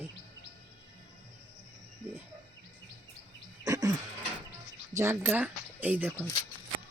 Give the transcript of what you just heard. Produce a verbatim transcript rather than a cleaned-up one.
যাজ্ঞা, এই দেখুন।